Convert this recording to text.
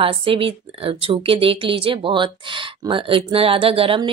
हाथ से भी छू के देख लीजिए, बहुत इतना ज़्यादा गर्म नहीं।